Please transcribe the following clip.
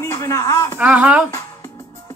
Even an option. Uh-huh.